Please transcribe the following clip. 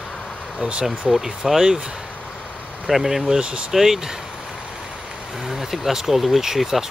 0745, Premier Inn, where's the Stade? And I think that's called the Wheatsheaf, that's